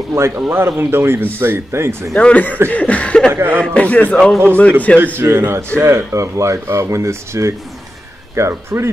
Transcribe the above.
Like, a lot of them don't even say thanks anymore. Like, I posted a picture in our chat of like when this chick got a pretty